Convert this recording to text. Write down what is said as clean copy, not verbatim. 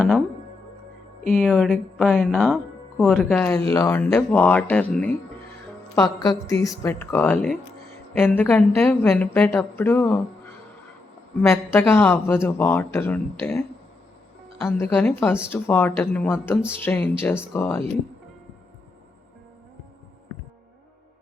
మనం ఈ ఉడికిపోయిన కూరగాయల్లో ఉండే వాటర్ని పక్కకు తీసి పెట్టుకోవాలి. ఎందుకంటే వెనిపేటప్పుడు మెత్తగా అవ్వదు వాటర్ ఉంటే. అందుకని ఫస్ట్ వాటర్ని మొత్తం స్ట్రెయిన్ చేసుకోవాలి.